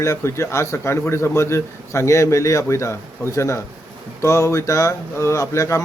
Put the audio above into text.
म्हणल्यार खंयचे आज सकाळ फुडें समज सांगे MLA आपयता फंक्शनाक, तो वयता आपल्या कामाक.